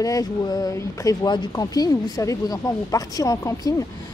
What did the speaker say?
Où ils prévoient du camping, où vous savez que vos enfants vont partir en camping.